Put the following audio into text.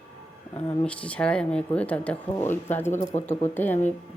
মিষ্টি ছাড়াই আমি করি। তা দেখো ওই কাজগুলো করতে করতেই আমি।